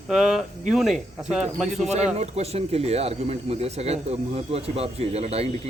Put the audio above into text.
घेऊ नये असं माझी तुम्हाला नोट क्वेश्चन केली आहे आर्ग्युमेंटमध्ये. सगळ्यात महत्वाची बाब जी आहे, ज्याला डाईंग.